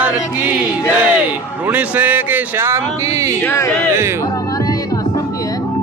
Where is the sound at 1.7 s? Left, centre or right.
Right.